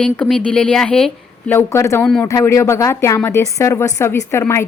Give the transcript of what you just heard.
Link मी दिलेली आहे, लवकर जाऊन मोठा व्हिडिओ बघा, त्यामध्ये सर्व सविस्तर माहिती.